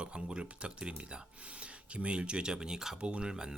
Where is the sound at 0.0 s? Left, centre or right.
Right.